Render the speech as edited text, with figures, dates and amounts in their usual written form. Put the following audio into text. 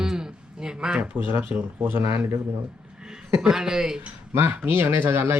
เนี่ยมา แจกผู้สนับสนุนโฆษณานี่เด้อพี่น้อง มาเลย มา มีหยังในสาจารย์ไล่